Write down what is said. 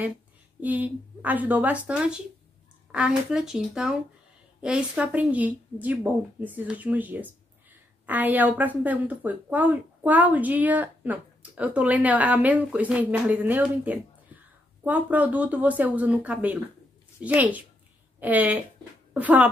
E ajudou bastante a refletir. Então, é isso que eu aprendi de bom nesses últimos dias. Aí a próxima pergunta foi, qual dia... Não, eu tô lendo a mesma coisa, gente, minha letra nem eu não entendo. Qual produto você usa no cabelo? Gente, vou falar